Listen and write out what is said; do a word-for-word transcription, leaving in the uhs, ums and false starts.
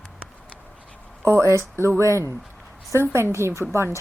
โอเอช ลูเว่น ซึ่งเป็นทีมฟุตบอล